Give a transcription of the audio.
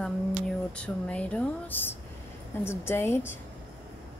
Some new tomatoes, and the date.